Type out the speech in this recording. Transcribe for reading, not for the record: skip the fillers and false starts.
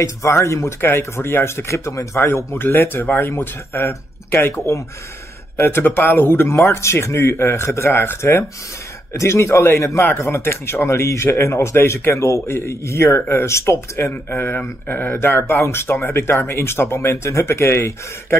Waar je moet kijken voor de juiste cryptomunt, waar je op moet letten, waar je moet kijken om te bepalen hoe de markt zich nu gedraagt. Hè? Het is niet alleen het maken van een technische analyse en als deze candle hier stopt en daar bounced, dan heb ik daar mijn instapmoment en huppakee. Kijk,